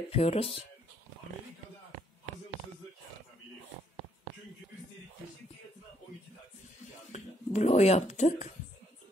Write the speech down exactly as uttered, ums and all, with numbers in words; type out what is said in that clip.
Yapıyoruz. Bloğu yaptık.